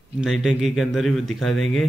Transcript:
नई टंकी के अंदर ही दिखा देंगे।